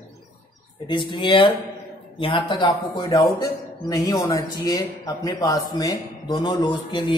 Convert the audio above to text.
It is clear? यहां तक आपको कोई डाउट नहीं होना चाहिए। अपने पास में दोनों लॉज के लिए।